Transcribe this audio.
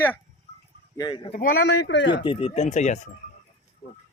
या इकडे. आता बोला ना इकडे या. ते त्यांचं घ्या सर.